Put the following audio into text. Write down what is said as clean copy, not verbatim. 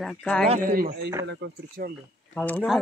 La calle. Ahí está la construcción, ve. ¿A dónde?